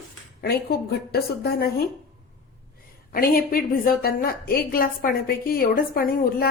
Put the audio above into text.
आणि खूप घट्ट सुद्धा नाही. आणि हे पीठ भिजवताना 1 ग्लास पाण्यापैकी एवढंच पाणी उरलं.